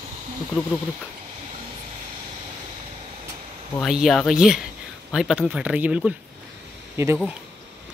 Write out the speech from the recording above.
रुक रुक रुक रुक, भाई ये आ गई है भाई, पतंग फट रही है बिल्कुल। ये देखो।